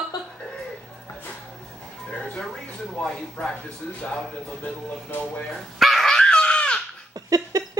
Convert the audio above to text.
There's a reason why he practices out in the middle of nowhere.